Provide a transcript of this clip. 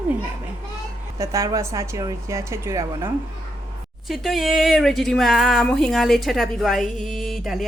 နေတယ်ပဲ။တသားရစားချင်ရချက်ကျွေးတာပေါ့နော်ချစ်တို့ရေရဂျီဒီမှာမဟင်ငါလေးချက်ထားပြီးသွားပြီ။ဒါလေး။